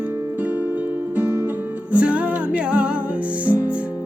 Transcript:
Zamiast.